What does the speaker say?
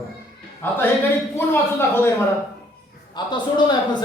आता हे गणित कोण वाचून दाखवतंय मला? आता सोडवलंय आपण.